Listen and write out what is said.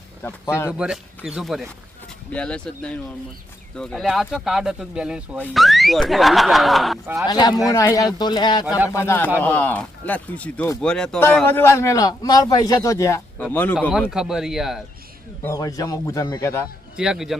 ચપ્પલ. સીધો ભરે, સીધો ભરે. બેલેન્સ જ નહીં નોર્મલ તો કે. એટલે આ ચો કાર્ડ હતું, બેલેન્સ હોય યાર. દોઢું હલી જાય. પણ આ અલ્યા હું નહીં યાર તો લે તમે બધા હાલો. એટલે તું સીધો ઉભો રહે તો. તમે બધું વાત મેલો, મારા પૈસા તો જ્યાં. તમને અમનું ખબર. ખબર યાર. તો પૈસા મોગું તમે કહેતા. ચેક.